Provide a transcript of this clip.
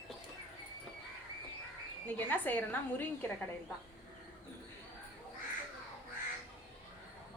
இன்றைக்கி என்ன செய்கிறேன்னா முருங்கைக்கீரை கடையில் தான்.